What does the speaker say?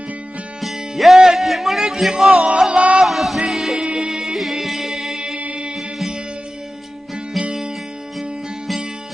એ જીમણ જીમો લાવસી.